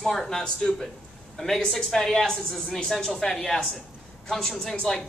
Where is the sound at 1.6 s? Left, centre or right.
Centre.